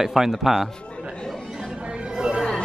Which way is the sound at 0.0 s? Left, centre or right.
Centre.